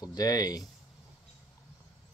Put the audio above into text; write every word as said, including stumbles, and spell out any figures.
Day.